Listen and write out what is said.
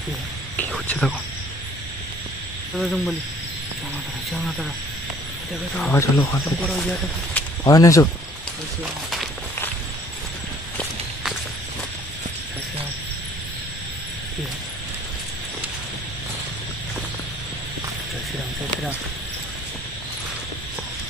কি হচ্ছে দেখো, বজরংবলী। আওয়াজ হলো ওখান থেকে। হয় না সব। জয় শ্রীরাম, জয় শ্রীরাম।